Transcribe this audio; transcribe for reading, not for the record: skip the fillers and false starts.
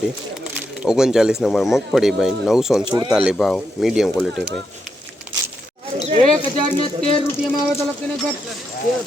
39 number મગફળી ભાઈ, 947 ભાવ, મીડિયમ ક્વોલિટી ભાઈ. 1013 રૂપિયામાં આવે તો લખીને.